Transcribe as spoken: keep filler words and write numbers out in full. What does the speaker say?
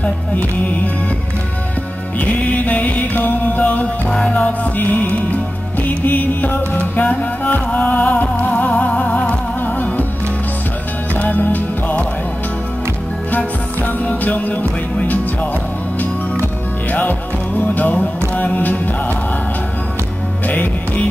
變。與你共度快樂時，天天都唔簡單。純真愛，刻心中永在，有苦惱困難，並肩。